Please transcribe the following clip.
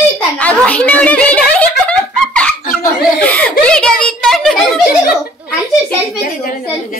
అగో ఆయన కూడా వీడియో తీస్తాడు. అంచు సెల్ఫీ.